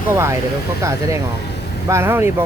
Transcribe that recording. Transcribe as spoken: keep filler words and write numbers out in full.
ก็ไหว้เด้อเขากล้าแสดงออก บ้านเฮานี่บอก.